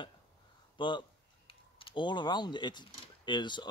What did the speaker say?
But all around it is